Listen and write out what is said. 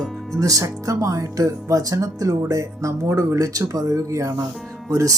ഇന്ന് ശക്തമായിട്ട് വചനത്തിലൂടെ നമ്മോട് വിളിച്ചു പറയുകയാണ്. ഒരു